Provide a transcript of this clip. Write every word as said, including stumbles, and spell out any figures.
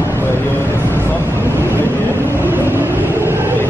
Where you're.